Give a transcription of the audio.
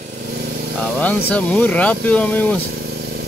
Avanza muy rápido, amigos.